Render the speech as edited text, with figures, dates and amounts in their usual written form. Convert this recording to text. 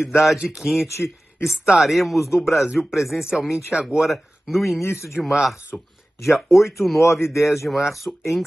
Novidade quente, estaremos no Brasil presencialmente agora no início de março, dia 8, 9 e 10 de março em